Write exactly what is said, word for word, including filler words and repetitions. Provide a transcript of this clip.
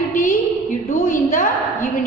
Activity you do in the evening.